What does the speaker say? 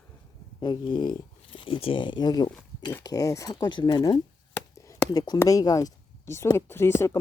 여기 이제 여기 이렇게 섞어주면은, 근데 굼벵이가 이 속에 들어있을.